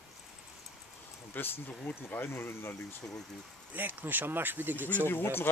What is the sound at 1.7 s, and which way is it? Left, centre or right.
Speech, left.